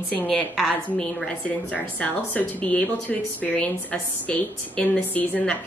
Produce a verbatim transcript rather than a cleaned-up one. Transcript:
It as Maine residents ourselves. So to be able to experience a state in the season that